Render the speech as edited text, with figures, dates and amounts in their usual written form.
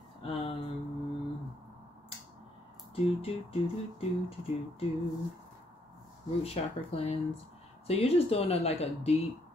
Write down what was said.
Do, do, do, do, do, do, do, do. Root chakra cleanse. So you're just doing a deep